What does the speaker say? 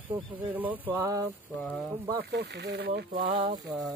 वास्तोस्पते नमः स्वाहा। ओम वास्तोस्पते नमः स्वाहा।